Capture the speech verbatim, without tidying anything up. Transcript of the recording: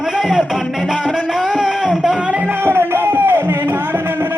தன்னை நானே தானே நானே நானே.